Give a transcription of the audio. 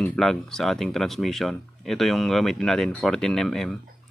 Plug sa ating transmission. Ito yung gamitin natin, 14 mm.